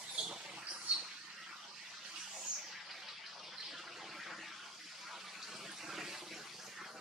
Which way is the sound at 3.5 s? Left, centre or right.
Centre.